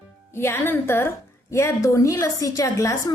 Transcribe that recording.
यानंतर या दोन्ही लस्सीच्या ग्लास.